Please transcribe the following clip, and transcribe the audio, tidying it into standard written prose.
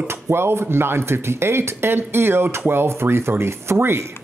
12958 and EO 12333.